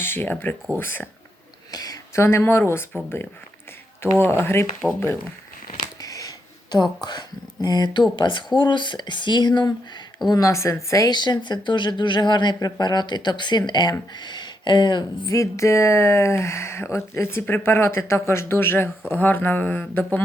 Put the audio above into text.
Абрикоси. То не мороз побив, то гриб побив. Так, Топаз Хорус, Сігнум, Луна Сенсейшн, це теж дуже гарний препарат, і Топсин М. Ці препарати також дуже гарно допомагають.